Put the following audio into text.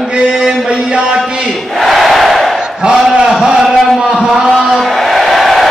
मैया की हर हर महा।